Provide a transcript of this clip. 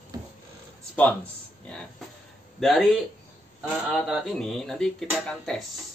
Spons ya. Dari alat-alat ini nanti kita akan tes.